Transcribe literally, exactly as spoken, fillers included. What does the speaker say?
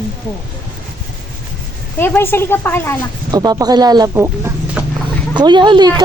Po. Kuya Bay, salika pakilala. O, papakilala po. Kuya, halika.